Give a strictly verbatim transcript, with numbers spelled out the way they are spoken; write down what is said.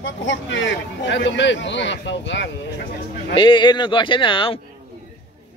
É do meu irmão, rapaz, o galo. Ele, ele não gosta não.